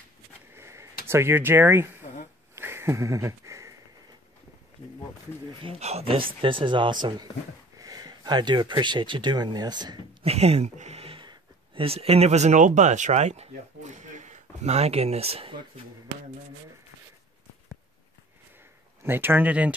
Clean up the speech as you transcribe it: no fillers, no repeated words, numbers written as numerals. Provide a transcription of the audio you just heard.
So you're Jerry? Uh-huh. You can walk through there. Oh, this is awesome. I do appreciate you doing this. And it was an old bus, right? Yeah, 46. My goodness. Flexible's a brand name on it. And they turned it into